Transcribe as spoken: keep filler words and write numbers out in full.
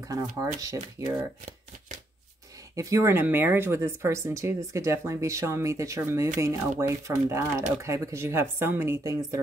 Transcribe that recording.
Kind of hardship here. If you were in a marriage with this person too, this could definitely be showing me that you're moving away from that, okay? Because you have so many things that are